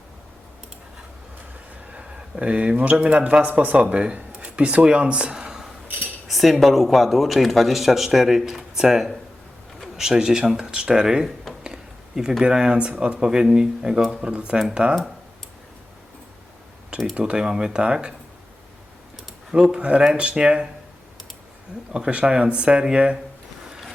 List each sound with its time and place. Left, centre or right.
1.9 s a sound: right
2.3 s speech: right
11.6 s a sound: centre
12.4 s speech: centre
14.3 s speech: right
16.9 s speech: right
19.7 s speech: right
21.9 s speech: right